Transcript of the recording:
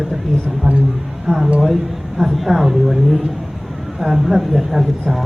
จำปี 2559 ในวันนี้ ตามพระราชบัญญัติการศึกษา